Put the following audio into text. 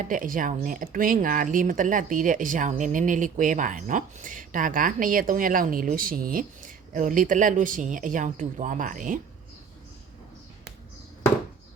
တဲ့အရောင်နဲ့အတွင်းကလေမတလက်သေးတဲ့အရောင်နဲ့နည်းနည်းလေးကွဲပါတယ်နော်ဒါက2ရက်3ရက်လောက်နေလို့ရှိရင်ဟိုလေတလက်လို့ရှိရင်အရောင်တူသွားပါတယ်။